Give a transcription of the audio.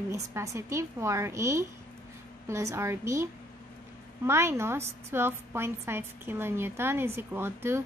Is positive, RA plus RB minus 12.5 kilonewton is equal to